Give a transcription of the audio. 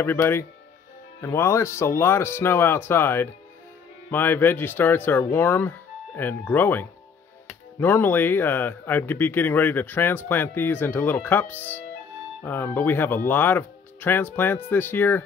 Everybody. And while it's a lot of snow outside, my VegeStarts are warm and growing. Normally, I'd be getting ready to transplant these into little cups, but we have a lot of transplants this year.